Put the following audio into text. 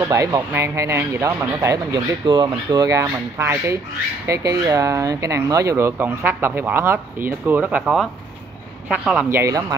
Có bể một nang hai nang gì đó, mình có thể mình dùng cái cưa mình cưa ra mình thay cái nang mới vô được. Còn sắt là phải bỏ hết thì nó cưa rất là khó, sắt nó làm dày lắm mà.